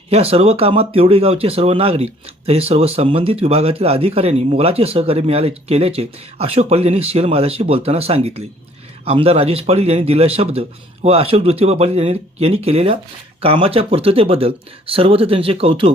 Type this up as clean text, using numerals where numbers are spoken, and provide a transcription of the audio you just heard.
या सर्व कामात तिरोडी गावचे सर्व नागरिक तसेच सर्व संबंधित विभागातील अधिकाऱ्यांनी मोलाचे सहकार्य मिळाले केल्याचे अशोक पाटील यांनी सीएल माझाशी बोलताना सांगितले. आमदार राजेश पाटील यांनी दिलेला शब्द व अशोक ज्योतिबा पाटील यांनी केलेल्या कामाच्या पूर्ततेबद्दल सर्वत्र त्यांचे कौतुक.